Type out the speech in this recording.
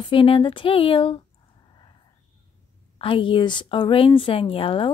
Fin and the tail. I use orange and yellow.